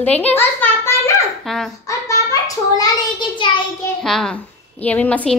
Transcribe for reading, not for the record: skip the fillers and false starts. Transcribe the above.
देंगे। और पापा ना, हाँ, और पापा छोला लेके जाएंगे। हाँ, ये अभी मशीन।